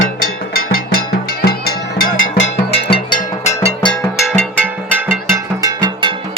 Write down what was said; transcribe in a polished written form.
(no speech)